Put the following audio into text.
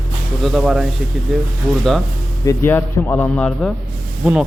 Şurada da var aynı şekilde, burada ve diğer tüm alanlarda bu.